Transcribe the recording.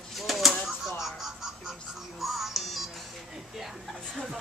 Woah, that's far. You can see you standing right there. Yeah.